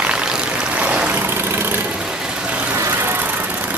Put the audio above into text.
(no speech)